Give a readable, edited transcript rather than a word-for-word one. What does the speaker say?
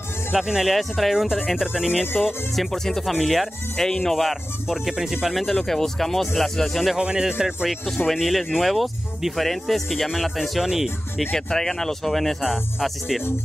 La finalidad es traer un entretenimiento 100% familiar e innovar, porque principalmente lo que buscamos la Asociación de Jóvenes es traer proyectos juveniles nuevos, diferentes, que llamen la atención y que traigan a los jóvenes a asistir.